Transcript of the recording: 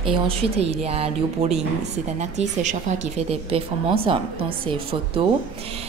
Et ensuite, il y a Liu Bolin, c'est un artiste chaque fois qui fait des performances dans ses photos.